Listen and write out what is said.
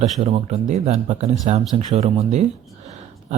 Showroom ఒకటి ఉంది, దాని పక్కనే శాంసంగ్ షోరూమ్ ఉంది.